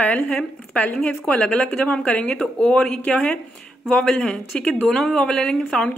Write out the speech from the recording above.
Spelling है, इसको अलग अलग जब हम करेंगे तो ओ और ई क्या है, वॉवल है, ठीक है, दोनों भी वॉवल है, लेकिन साउंड।